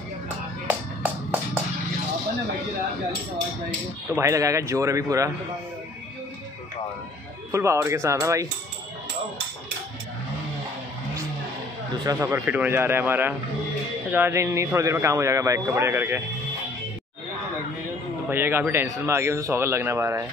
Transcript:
तो भाई लगाएगा जोर अभी पूरा फुल पावर के साथ है भाई। दूसरा सॉकर फिट होने जा रहा है हमारा, ज़्यादा दिन नहीं, थोड़ी देर में काम हो जाएगा बाइक का बढ़िया करके। तो भैया काफ़ी टेंशन में आ गए, उनसे सॉकर लगना पा रहा है।